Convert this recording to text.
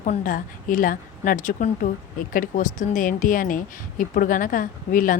ఇలా నడుచుకుంటూ ఇక్కడికి వస్తుంది ఏంటి అని ఇప్పుడు గనక వీళ్ళ.